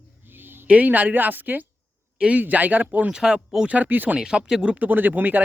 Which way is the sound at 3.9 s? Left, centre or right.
Right.